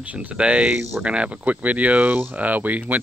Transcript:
And today we're gonna have a quick video. We went